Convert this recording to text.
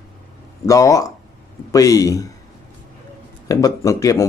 ដក2ហើយបិទដង្កៀប។